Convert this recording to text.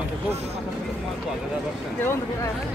De 100 echt.